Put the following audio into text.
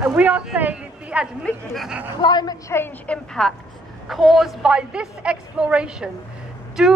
And we are saying that the admitted climate change impacts caused by this exploration do